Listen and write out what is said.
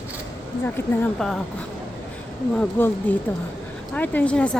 Ang sakit na ng paa ko. Yung mga gold dito. Ah, ito yung sinasabi.